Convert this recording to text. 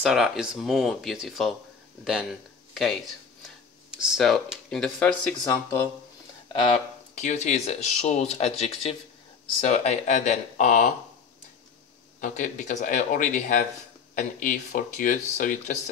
Sarah is more beautiful than Kate. So in the first example, cute is a short adjective, so I add an R, okay, because I already have an E for cute, so you just